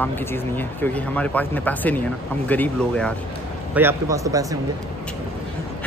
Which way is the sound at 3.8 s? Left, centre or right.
Centre.